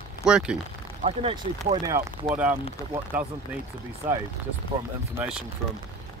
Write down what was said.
Working. I can actually point out what doesn't need to be saved just from information from